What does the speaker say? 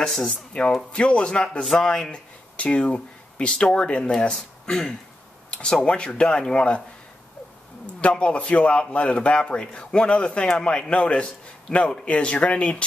This is, you know, fuel is not designed to be stored in this. So once you're done, you want to dump all the fuel out and let it evaporate. One other thing I might note is you're going to need